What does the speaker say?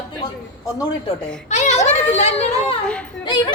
ഒന്നുകൂടി ഇട്ടോട്ടെ? അയ്യോ, അത് പറ്റത്തില്ല. അല്ലടാ. ദേ ഇവിടെ.